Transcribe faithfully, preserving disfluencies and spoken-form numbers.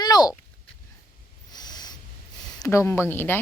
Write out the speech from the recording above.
ลูก ดมเบิ่งอีกได้